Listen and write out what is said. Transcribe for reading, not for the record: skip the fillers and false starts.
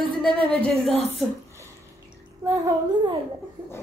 Dememe cezası. Lan havlu nerede?